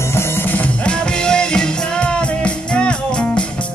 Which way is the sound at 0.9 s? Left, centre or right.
Centre.